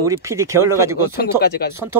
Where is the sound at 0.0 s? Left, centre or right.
Centre.